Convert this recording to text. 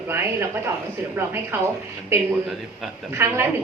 ไว้เราก็จะออกหนังสือรับรองให้เขาเป็น ครั้งละ